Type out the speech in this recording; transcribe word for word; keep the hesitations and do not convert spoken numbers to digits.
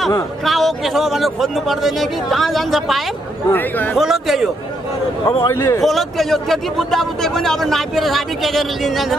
कहाँ हो कसो हो भनेर खोज्नु पर्दैन कि जहाँ जान्छ पाइप खोलो त्यही हो। अब अहिले खोलो त्यही हो। त्यति बुझ्दा बुझ्दै पनि अब नापेर सापी के गरेर लिन जान्छ।